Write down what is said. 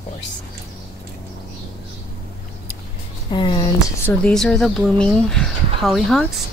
Course. And so these are the blooming hollyhocks.